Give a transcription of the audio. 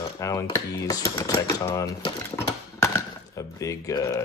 Allen keys from Tekton, a big